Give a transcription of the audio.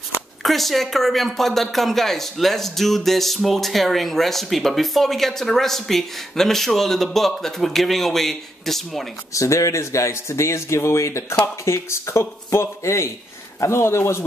Chris here, CaribbeanPot.com, guys. Let's do this smoked herring recipe. But before we get to the recipe, let me show you the book that we're giving away this morning. So there it is, guys. Today's giveaway, the Cupcakes Cookbook. Hey, I know there was.